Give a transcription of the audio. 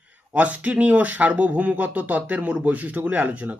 অস্টিনীয় সার্বভৌমত্ব তত্ত্বের মূল বৈশিষ্ট্যগুলি আলোচনা।